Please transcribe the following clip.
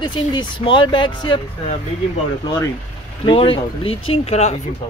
This in these small bags here. It's bleaching powder, chlorine. Chlorine, bleaching powder. Bleaching powder.